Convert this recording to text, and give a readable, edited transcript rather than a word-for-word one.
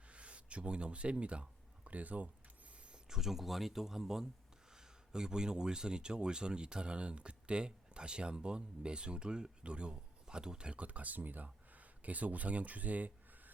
주봉이 너무 셉니다. 그래서 조정 구간이 또 한번 여기 보이는 5일선 있죠? 5일선을 이탈하는 그때 다시 한번 매수를 노려봐도 될 것 같습니다. 계속 우상향 추세.